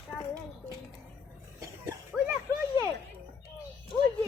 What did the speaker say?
ওই দেখ, ওই যে, ওই যে।